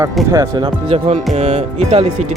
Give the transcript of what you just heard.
কোথায় আছেন। আপনি যখন ইতালি সিটি।